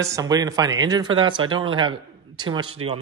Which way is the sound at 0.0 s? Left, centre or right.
Centre.